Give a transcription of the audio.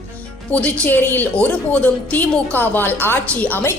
புதுச்சேரியில் ஒருபோதும் திமுகவால் ஆட்சி அமைக்க